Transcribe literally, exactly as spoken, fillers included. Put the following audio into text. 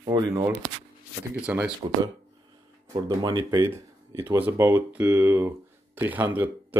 All in all, I think it's a nice scooter for the money paid. It was about uh, three hundred.